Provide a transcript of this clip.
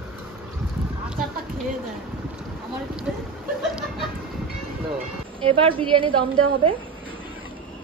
আচারটা খেয়ে দেয় আমার একটু। এবার বিরিয়ানি দম দেওয়া হবে।